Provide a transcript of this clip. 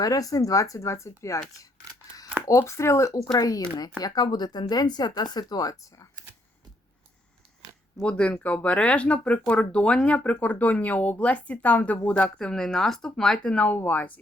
Вересень 2025. Обстріли України. Яка буде тенденція та ситуація? Будинки обережно, прикордоння, прикордонні області, там, де буде активний наступ, майте на увазі.